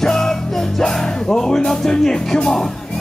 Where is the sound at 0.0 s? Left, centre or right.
Centre.